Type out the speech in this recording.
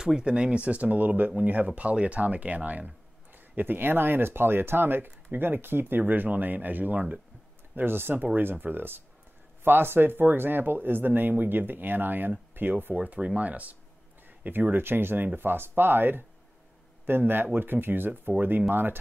Tweak the naming system a little bit when you have a polyatomic anion. If the anion is polyatomic, you're going to keep the original name as you learned it. There's a simple reason for this. Phosphate, for example, is the name we give the anion PO4 3-. If you were to change the name to phosphide, then that would confuse it for the